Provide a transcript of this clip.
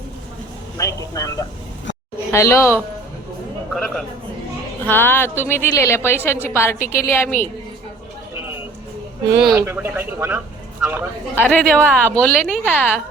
नाही, केक नाही आणला. हॅलो. खरं का? हा, तुम्ही दिलेल्या पैशांची पार्टी केली आम्ही. हॅपी बर्थडे काहीतरी म्हणा आम्हाला. अरे देवा, बोलले नाही का?